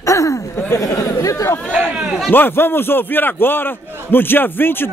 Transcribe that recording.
Nós vamos ouvir agora, no dia 22.